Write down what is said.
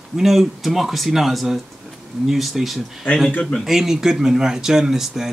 We know Democracy Now! Is a news station. Amy Goodman. Amy Goodman, right, a journalist there.